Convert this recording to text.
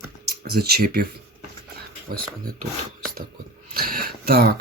зачепів. Ось вони тут, ось так от. Так.